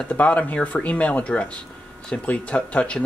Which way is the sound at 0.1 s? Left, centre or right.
Centre.